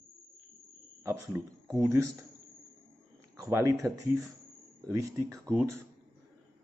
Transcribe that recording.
Absolut gut ist, qualitativ richtig gut.